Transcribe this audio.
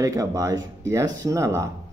Aqui abaixo e assinalar.